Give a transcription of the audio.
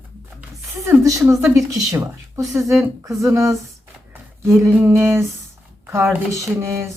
Sizin dışınızda bir kişi var. Bu sizin kızınız, gelininiz, kardeşiniz,